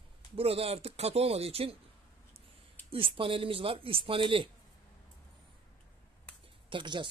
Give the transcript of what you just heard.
Burada artık kat olmadığı için üst panelimiz var. Üst paneli takacağız.